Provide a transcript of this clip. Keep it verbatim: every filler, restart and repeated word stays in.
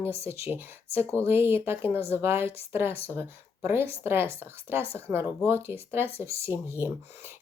Сечі. Це коли її так і називають стресове. При стресах, стресах на роботі, стреси в сім'ї.